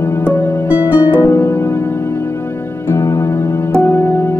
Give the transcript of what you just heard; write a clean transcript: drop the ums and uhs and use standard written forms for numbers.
(no speech)